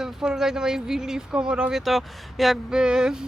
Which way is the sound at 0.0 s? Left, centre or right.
Centre.